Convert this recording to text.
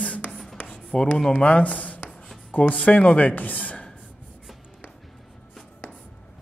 Por 1 más coseno de x.